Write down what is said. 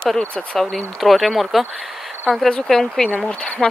Căruță sau dintr-o remorcă. Am crezut că e un câine mort.